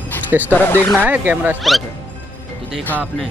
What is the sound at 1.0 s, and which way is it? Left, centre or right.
Speech, right.